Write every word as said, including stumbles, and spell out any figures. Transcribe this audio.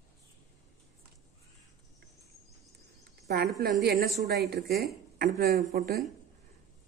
இப்போ அடுப்பில் வந்து எண்ணெய் சூடாகிட்டு இருக்கு. அடுப்பில் போட்டு.